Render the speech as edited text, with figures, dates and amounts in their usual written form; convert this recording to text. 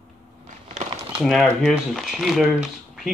So now here's a Cheater's